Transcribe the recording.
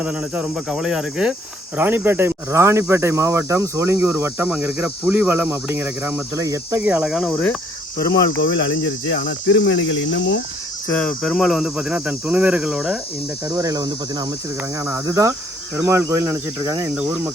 அதை நினச்சா ரொம்ப கவலையாக இருக்குது. ராணிப்பேட்டை மாவட்டம் சோளிங்கர் வட்டம் அங்கே இருக்கிற புலிவலம் அப்படிங்கிற கிராமத்தில் எத்தகைய அழகான ஒரு பெருமாள் கோவில் அழிஞ்சிருச்சு. ஆனால் திருமேனிகள் இன்னமும் பெருமாள் வந்து பார்த்திங்கன்னா தன் துணைவர்களோட இந்த கருவறையில் வந்து பார்த்திங்கன்னா அமைச்சிருக்கிறாங்க. ஆனால் அதுதான் பெருமாள் கோயில் நினச்சிட்டு இருக்காங்க இந்த ஊர் மக்கள்.